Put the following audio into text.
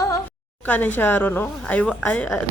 Kani siya ron, oh. Ay.